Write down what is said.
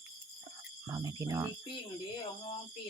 พ่อแม่พี่น้อง ปิ้งเด้ เอาห้องปิ้ง